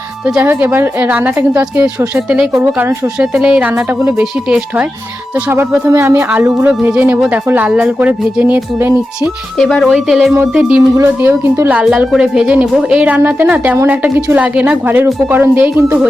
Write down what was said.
তো যাই হোক, এবার রান্নাটা কিন্তু আজকে সর্ষের তেলেই করবো, কারণ সর্ষের তেলে এই রান্নাটাগুলো বেশি টেস্ট হয়। তো সবার প্রথমে আমি আলুগুলো ভেজে নেব। দেখো লাল লাল করে ভেজে নিয়ে তুলে নিচ্ছি। এবার ওই তেলের মধ্যে ডিমগুলো দিয়েও কিন্তু লাল লাল করে ভেজে নেব। এই রান্নাতে না তেমন একটা কিছু লাগে না, ঘরের উপকরণ দিয়েই কিন্তু হয়ে।